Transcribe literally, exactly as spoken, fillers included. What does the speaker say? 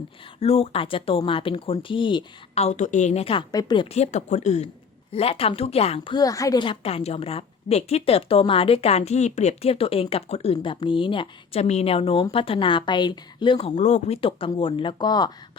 ลูกอาจจะโตมาเป็นคนที่เอาตัวเองเนี่ยค่ะไปเปรียบเทียบกับคนอื่น และทำทุกอย่างเพื่อให้ได้รับการยอมรับ เด็กที่เติบโตมาด้วยการที่เปรียบเทียบตัวเองกับคนอื่นแบบนี้เนี่ยจะมีแนวโน้มพัฒนาไปเรื่องของโรควิตกกังวล แล้วก็